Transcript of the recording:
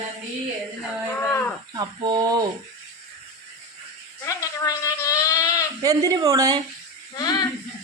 അപ്പോ എന്തിനു പോണേ?